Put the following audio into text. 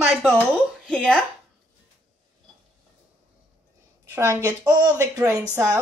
My bowl here. Try and get all the grains out.